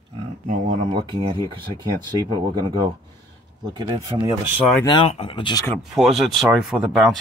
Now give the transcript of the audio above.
I don't know what I'm looking at here because I can't see, but we're going to go look at it from the other side now. I'm just going to pause it. Sorry for the bouncy.